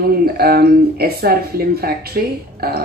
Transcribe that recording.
SR film factory.